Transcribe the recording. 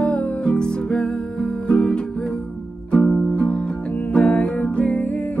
Walks around the room, and I.